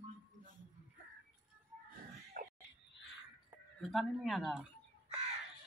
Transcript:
نہیں آندا۔